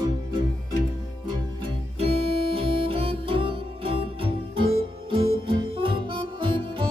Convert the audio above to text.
(no speech)